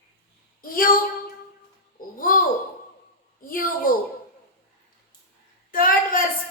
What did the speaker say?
U, Gu, Yugu. Third verse.